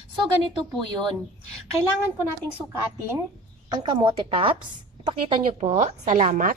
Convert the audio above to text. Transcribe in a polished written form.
So, ganito po yun. Kailangan po nating sukatin ang kamote tops. Pakita nyo po. Salamat.